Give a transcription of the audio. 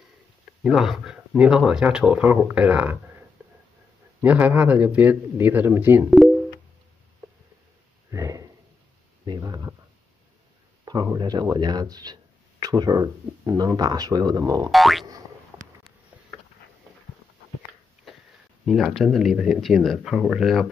你老往下瞅胖虎干啥？你要害怕他就别离他这么近。哎，没办法，胖虎在我家出手能打所有的猫。你俩真的离得挺近的，胖虎是要。